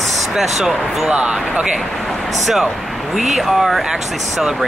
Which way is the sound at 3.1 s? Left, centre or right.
Centre.